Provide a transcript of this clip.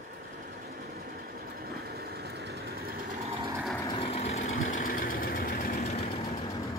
(no speech)